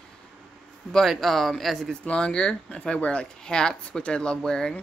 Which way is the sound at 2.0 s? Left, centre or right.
Left.